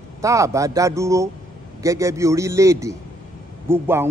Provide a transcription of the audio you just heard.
Tá a bá dá dúró gẹ́gẹ́ bí orílẹ̀-èdè, gbogbo àwọn.